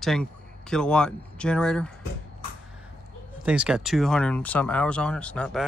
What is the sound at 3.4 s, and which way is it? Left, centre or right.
Speech, centre.